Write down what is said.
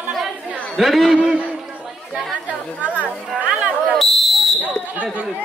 Ready?